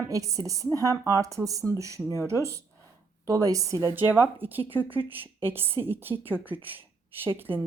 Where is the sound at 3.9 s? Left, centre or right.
Right.